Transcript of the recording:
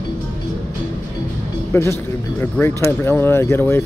But just a great time for Ellen and I to get away.